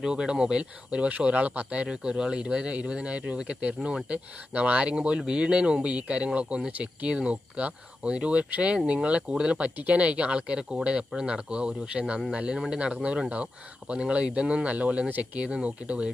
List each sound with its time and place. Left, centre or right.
0.0 s speech: centre